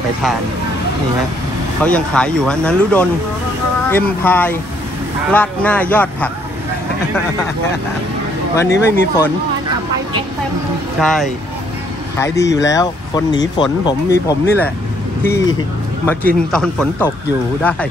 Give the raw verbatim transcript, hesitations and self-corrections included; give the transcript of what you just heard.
ไปทานนี่ฮะเขายังขายอยู่ฮะนฤดล เอ็มพาย ราดหน้ายอดผัก วันนี้ไม่มีฝน ใช่ ขายดีอยู่แล้วคนหนีฝนผมมีผมนี่แหละที่มากินตอนฝนตกอยู่ได้